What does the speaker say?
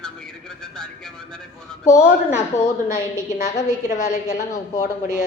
நம்ம இருக்கிற சொத்தை அழிக்காம இருந்தாலே போதும். போதுண்ணா போதுண்ணா. இன்றைக்கி நகை விற்கிற வேலைக்கெல்லாம் போட முடியாது.